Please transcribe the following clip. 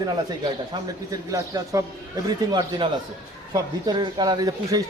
Original আছে এই গাড়িটা, সামনের পিছের গ্লাসটা সব এভরিথিং অরিজিনাল আছে, সব ভিতরের কালার এই যে পুশে।